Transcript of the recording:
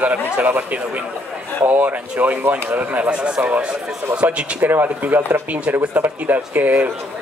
A vincere la partita, quindi o Orange o Incognita per me è la stessa cosa. Oggi ci tenevate più che altro a vincere questa partita perché